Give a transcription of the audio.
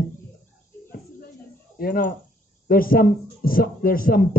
You know, there's some.